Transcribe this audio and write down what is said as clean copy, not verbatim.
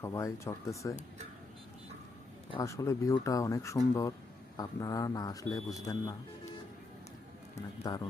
সবাই চড়তেছে। আসলে ভিউটা অনেক সুন্দর, আপনারা না আসলে বুঝবেন না, অনেক দারুণ।